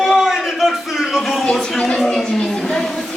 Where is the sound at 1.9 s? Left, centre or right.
Centre.